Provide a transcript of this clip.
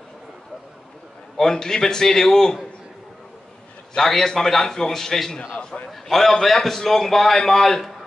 Und liebe CDU, sage ich jetzt mal mit Anführungsstrichen, euer Werbeslogan war einmal: